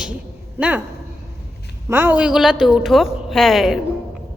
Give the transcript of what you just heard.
না মা, ওইগুলাতে উঠো। হ্যাঁ।